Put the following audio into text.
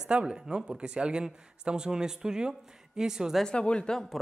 Estable, ¿no? Porque si alguien, estamos en un estudio y si os dais la vuelta, por